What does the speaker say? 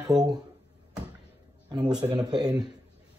Apple, and I'm also going to put in